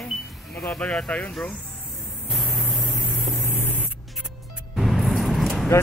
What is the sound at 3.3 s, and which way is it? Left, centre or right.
Spray, left.